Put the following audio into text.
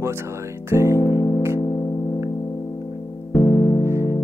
What I think.